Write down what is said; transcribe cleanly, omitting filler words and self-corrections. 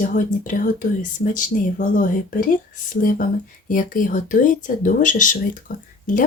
Сьогодні приготую смачний вологий пиріг з сливами, який готується дуже швидко. Для